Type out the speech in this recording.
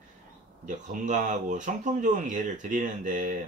이제 건강하고 성품 좋은 개를 드리는데.